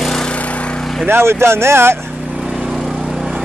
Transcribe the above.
And now we've done that,